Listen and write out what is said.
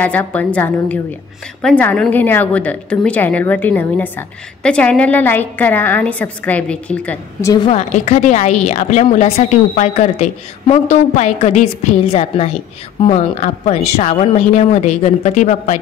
आज आपण जाणून घेऊया. पण जाणून घेण्या अगोदर तुम्ही चॅनलवरती नवीन असाल तर चॅनलला लाईक करा आणि सबस्क्राईब देखील करा. जेव्हा एखादी आई आपल्या मुलासाठी उपाय करते मग तो उपाय कधीच फेल जात नाही. मग आपण श्रावण महिन्यामध्ये गणपती बाप्पा.